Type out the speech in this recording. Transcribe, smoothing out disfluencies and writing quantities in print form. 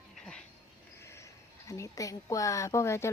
ค่ะ อันนี้แตงกวาป้าแววจะ